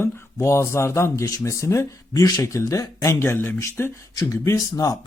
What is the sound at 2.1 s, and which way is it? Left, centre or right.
Speech, left.